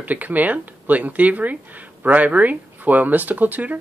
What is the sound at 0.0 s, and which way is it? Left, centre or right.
Speech, right.